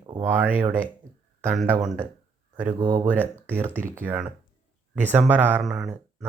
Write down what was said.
വാഴയുടെ തണ്ട കൊണ്ട് ഒരു ഗോപുരം തീർത്തിരിക്കുകയാണ്. ഡിസംബർ 6-നാണ്.